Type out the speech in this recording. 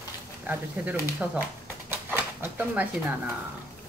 아주 제대로 묻혀서 어떤 맛이 나나.